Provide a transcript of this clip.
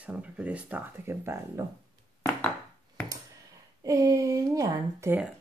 Sono proprio d'estate, che bello. E niente.